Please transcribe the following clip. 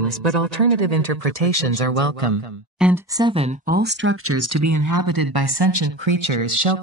But alternative interpretations are welcome. And 7. All structures to be inhabited by sentient creatures shall